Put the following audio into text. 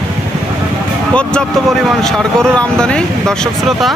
পর্যাপ্ত পরিমাণ ষাঁড় গরুর আমদানি। দর্শক শ্রোতা।